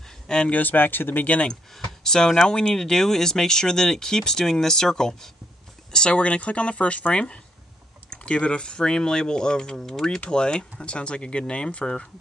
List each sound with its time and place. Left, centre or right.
0.5 s speech: left
1.2 s speech: left
1.5 s speech: centre